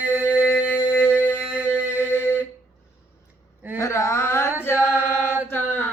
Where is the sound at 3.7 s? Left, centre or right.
Left.